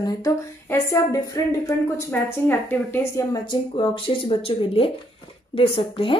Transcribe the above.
है। तो ऐसे आप डिफरेंट डिफरेंट कुछ मैचिंग एक्टिविटीज या मैचिंग वर्कशीट्स बच्चों के लिए दे सकते हैं।